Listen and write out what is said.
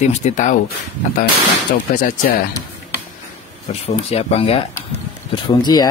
Mesti tahu atau coba saja berfungsi apa enggak. Berfungsi ya.